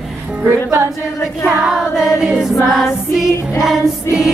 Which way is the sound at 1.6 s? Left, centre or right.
Centre.